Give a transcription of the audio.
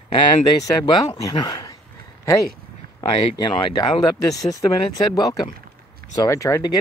And they said, well, you know, hey, I dialed up this system and it said welcome. So I tried to get